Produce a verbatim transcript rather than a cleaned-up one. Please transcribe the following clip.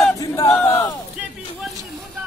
जिन्दाबाद।